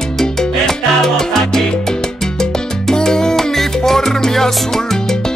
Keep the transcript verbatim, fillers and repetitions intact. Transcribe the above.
Estamos aquí. Uniforme azul.